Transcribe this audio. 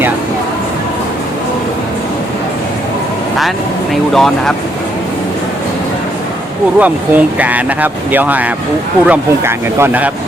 เนี่ย ร้านในอุดรนะครับ ผู้ร่วมโครงการนะครับ เดี๋ยวหาผู้ร่วมโครงการกันก่อนนะครับ